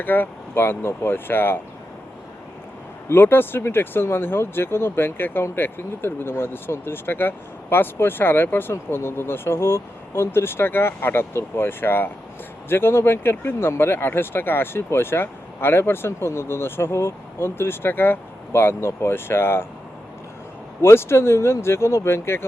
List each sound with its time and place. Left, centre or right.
0.0 s speech: left
3.1 s speech: left
20.8 s speech: left